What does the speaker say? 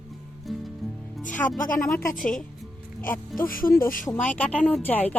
ছাদ বাগান আমার কাছে এত সুন্দর সময় কাটানোর জায়গা।